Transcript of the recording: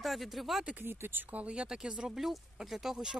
Відривати квіточку, але я так і зроблю для того, щоб.